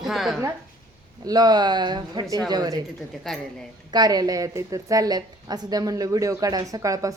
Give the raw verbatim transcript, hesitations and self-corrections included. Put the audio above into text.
कुठं ना लॉ हॉटेलच्यावर आहे. तिथं ते कार्यालयात. कार्यालयात आहे. तर चालल्यात. असं द्या म्हणलं व्हिडिओ काढा सकाळपासून.